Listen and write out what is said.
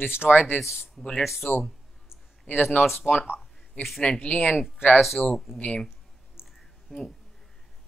Destroy this bullet so it does not spawn infinitely and crash your game.